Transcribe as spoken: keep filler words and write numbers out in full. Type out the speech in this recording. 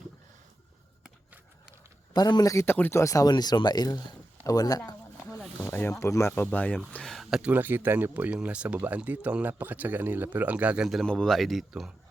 Parang may nakita ko dito ang asawa ni Sir Mael. Ah, wala. Oh, ayan po mga kababayan. At kung nakita niyo po yung nasa babaan dito, ang napakatyaga nila. Pero ang gaganda ng mga babae dito.